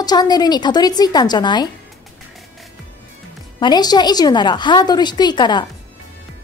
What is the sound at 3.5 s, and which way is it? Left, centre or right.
A woman's voice, centre.